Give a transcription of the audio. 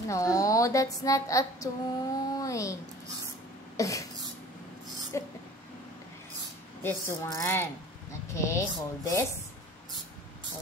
No, that's not a toy. This one. Okay, hold this.